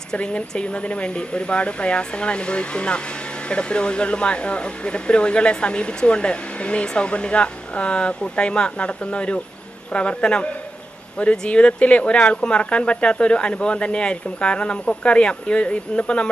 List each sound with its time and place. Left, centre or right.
0.1 s speech: centre